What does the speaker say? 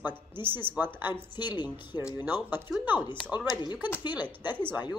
But this is what I'm feeling here, you know. But you know this already. You can feel it. That is why you